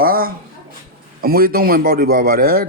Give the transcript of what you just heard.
အမွှေးသုံးပင်ပေါက်တွေ ပါပါတယ်။